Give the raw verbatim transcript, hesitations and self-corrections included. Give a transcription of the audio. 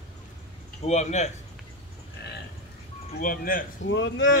Who up next? Who up next? Who up next?